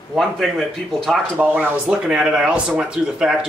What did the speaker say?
One thing that people talked about when I was looking at it, I also went through the factory.